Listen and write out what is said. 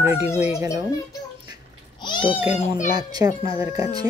Ready হয়ে গেল। তো কেমন লাগছে আপনাদের কাছে?